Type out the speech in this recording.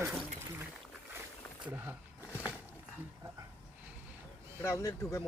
इकडं अजून एक ठोक.